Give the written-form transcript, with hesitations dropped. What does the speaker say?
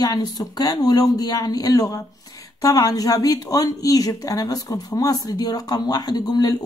يعني السكان، و langue يعني اللغة. طبعا j'habite en Égypte، أنا بسكن في مصر، دي رقم 1 الجملة.